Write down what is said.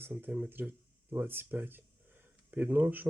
Сантиметрів 25 підношу.